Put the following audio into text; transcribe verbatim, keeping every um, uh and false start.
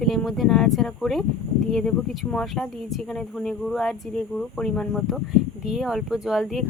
তেলের মধ্যে নাড়াচাড়া করে দিয়ে দেবো কিছু মশলা। দিয়েছি এখানে ধনে গুঁড়ো আর জিরে গুঁড়ো পরিমাণ মতো, দিয়ে অল্প জল দিয়ে।